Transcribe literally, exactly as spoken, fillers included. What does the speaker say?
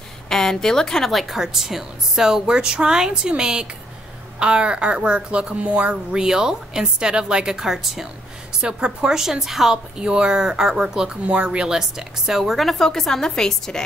And they look kind of like cartoons. So we're trying to make our artwork look more real instead of like a cartoon. So proportions help your artwork look more realistic. So we're gonna focus on the face today.